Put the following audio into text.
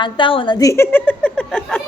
માગતા હો નથી.